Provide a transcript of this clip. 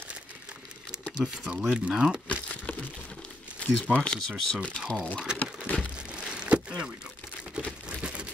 Lift the lid now. These boxes are so tall. There we go.